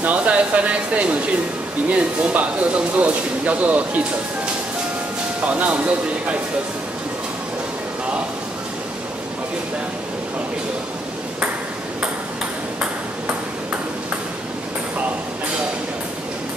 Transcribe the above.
然后在 Finite State Machine 里面，我们把这个动作取名叫做 hit。好，那我们就直接开始测试。好，好，变这样，好，可以了。好，那个。